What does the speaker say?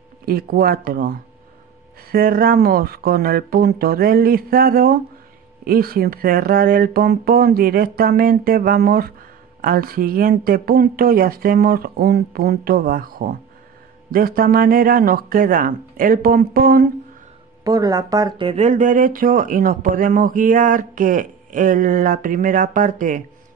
y 4. Cerramos con el punto deslizado y sin cerrar el pompón directamente vamos al siguiente punto y hacemos un punto bajo. De esta manera nos queda el pompón por la parte del derecho y nos podemos guiar que en la primera parte.